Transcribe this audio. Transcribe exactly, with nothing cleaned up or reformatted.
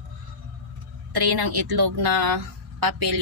tray ng itlog na papel.